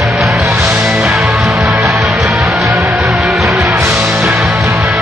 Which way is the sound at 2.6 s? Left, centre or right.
Right.